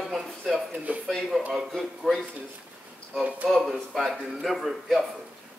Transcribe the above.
Oneself in the favor or good graces of others by deliberate effort.